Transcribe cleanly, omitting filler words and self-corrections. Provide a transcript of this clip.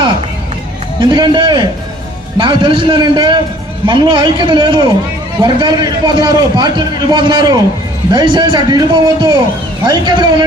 ఎందుకంటే నాకు తెలిసిందేంటంటే మనలో ఐక్యత లేదు, వర్గాలకు విడిపోతున్నారు, పార్టీలకు విడిపోతున్నారు. దయచేసి అటు విడిపోవద్దు, ఐక్యతగా ఉండండి.